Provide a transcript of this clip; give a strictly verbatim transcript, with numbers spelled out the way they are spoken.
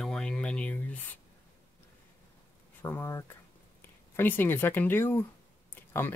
Annoying menus for Mark. Funny thing is I can do um.